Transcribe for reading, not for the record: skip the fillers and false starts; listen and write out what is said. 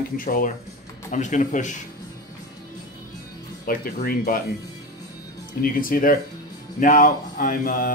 Controller. I'm just going to push like the green button, and you can see there now I'm